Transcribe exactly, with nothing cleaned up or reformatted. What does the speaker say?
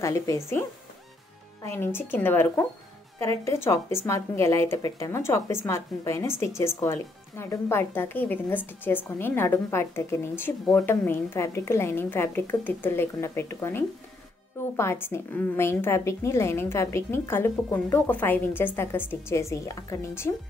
కలిపేసి పైనుంచి కింద వరకు కరెక్ట్గా chalk piece marking ఎలా అయితే పెట్టామో chalk piece marking పైన స్టిచ్ చేసుకోవాలి. నడుం పార్ట్ దాకా ఈ విధంగా స్టిచ్ చేసుకొని నడుం పార్ట్ దగ్గర నుంచి bottom main fabric, lining fabric తిత్తులు లేకుండా పెట్టుకొని టూ పార్ట్స్ని, మెయిన్ ఫ్యాబ్రిక్ని లైనింగ్ ఫ్యాబ్రిక్ని కలుపుకుంటూ ఒక ఫైవ్ ఇంచెస్ దాకా స్టిచ్ చేసి అక్కడి నుంచి.